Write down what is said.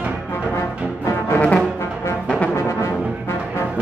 (no speech)